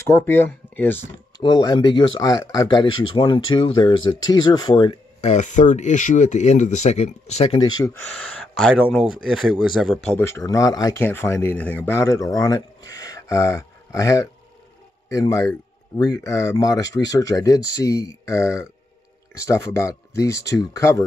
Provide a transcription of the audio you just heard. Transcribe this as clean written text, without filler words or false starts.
Scorpia is a little ambiguous. I've got issues 1 and 2. There is a teaser for a third issue at the end of the second issue. I don't know if it was ever published or not. I can't find anything about it or on it. I had, in my modest research, I did see stuff about these two